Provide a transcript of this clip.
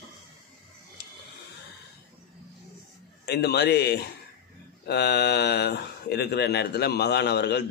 இந்த மாதிரி இருக்கிற நேரத்தில் மகான் அவர்கள்.